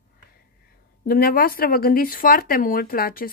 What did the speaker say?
Dumneavoastră vă gândiți foarte mult la acest